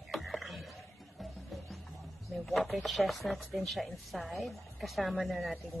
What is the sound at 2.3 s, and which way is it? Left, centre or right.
A woman's voice, centre.